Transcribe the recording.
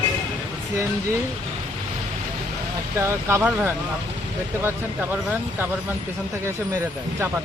CNG একটা cover van, দেখতে পাচ্ছেন cover van পিছন থেকে এসে মেরে দেয়, চাপা।